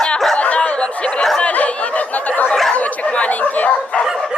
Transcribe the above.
Голодал, вообще привязали и на такой поводочек маленький.